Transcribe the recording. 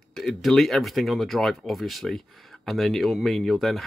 Delete everything on the drive, obviously, and then it'll mean you'll then